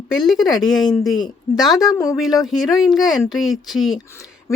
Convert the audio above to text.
పెళ్లికి రెడీ అయింది. దాదా మూవీలో హీరోయిన్గా ఎంట్రీ ఇచ్చి.